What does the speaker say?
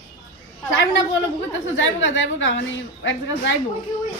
শারমিন আপু হলো কইতাছে যাইবো গা যাইবো গা, মানে এক জায়গায় যাইবো।